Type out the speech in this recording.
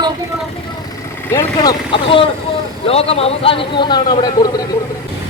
കേൾക്കണം, അപ്പോൾ ലോകം അവസാനിക്കുമെന്നാണ് അവിടെ കൊടുത്തിരിക്കുന്നത്.